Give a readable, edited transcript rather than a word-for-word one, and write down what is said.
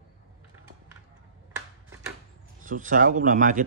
Số 6 cũng là Makita.